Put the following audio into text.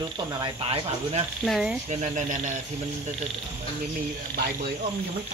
รู้ต้นอะไรตายเปล่ารู้นะ ไหน นั่นที่มันมีใบเบยอ้อมนยังไม่